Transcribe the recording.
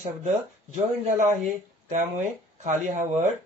शब्द जॉईन झाला आहे, त्यामुळे खाली हा वर्ड.